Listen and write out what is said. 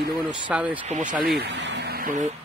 Y luego no sabes cómo salir. Bueno,